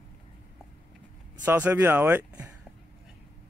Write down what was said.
Ça c'est bien, oui.